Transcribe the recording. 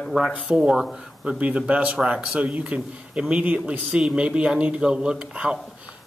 Rack 4 would be the best rack. So you can immediately see, maybe I need to go look how.